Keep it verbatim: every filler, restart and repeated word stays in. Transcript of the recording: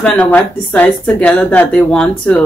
Husband and wife decides together that they want to.